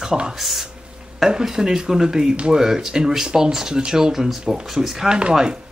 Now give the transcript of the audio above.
Class, everything is going to be worked in response to the children's book, so it's kind of like